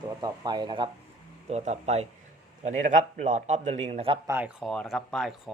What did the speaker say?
ตัวต่อไปนะครับ ตัวต่อไป ตัวนี้นะครับ Lord of the Ring นะครับ ป้ายคอนะครับ ป้ายคอ